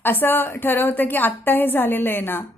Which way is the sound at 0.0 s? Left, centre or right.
Left.